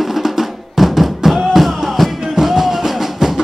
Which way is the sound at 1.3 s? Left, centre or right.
Centre.